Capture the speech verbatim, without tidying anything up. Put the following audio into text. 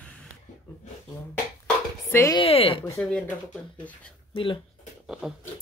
No. Say it. Me puse bien rojo cuando Dilo. Uh-uh.